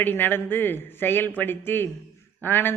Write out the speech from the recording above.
நடந்து செயல்படுத்தி ஆனந்த.